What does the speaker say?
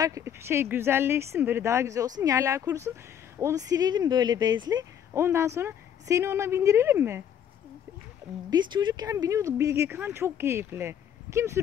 Şey güzelleşsin, böyle daha güzel olsun, yerler kurusun. Onu silelim böyle bezle. Ondan sonra seni ona bindirelim mi? Biz çocukken biniyorduk Bilgekan, çok keyifli. Kim